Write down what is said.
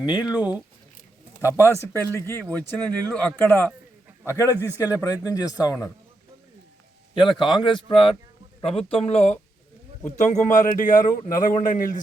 నీళ్లు తపాసిపల్లికి వచ్చిన నీళ్లు అక్కడే తీసుకెళ్లే ప్రయత్నం చేస్తూ ఉన్నారు. ఇలా కాంగ్రెస్ ప్రభుత్వంలో ఉత్తమ్ కుమార్ రెడ్డి గారు నల్గొండ నీళ్ళు.